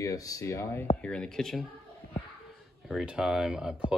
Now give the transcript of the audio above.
GFCI here in the kitchen. Every time I plug